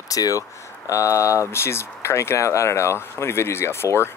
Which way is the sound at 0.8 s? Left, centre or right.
Left.